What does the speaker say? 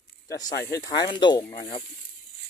จะใส่ให้ท้ายมันโด่งหน่อยครับ